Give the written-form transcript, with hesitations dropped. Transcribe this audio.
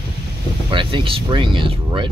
But I think spring is right